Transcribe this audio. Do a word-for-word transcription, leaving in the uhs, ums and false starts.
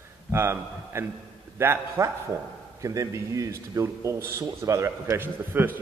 Um, and that platform can then be used to build all sorts of other applications. The first